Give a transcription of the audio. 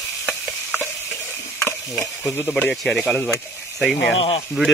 वाह, खुशबू तो बड़ी अच्छी आ रही है कालूस भाई, सही में यार। वीडियो।